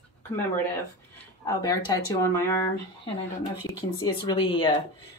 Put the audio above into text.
Commemorative owlbear tattoo on my arm, and I don't know if you can see, it's really